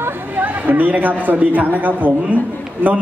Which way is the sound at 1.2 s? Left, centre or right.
Right.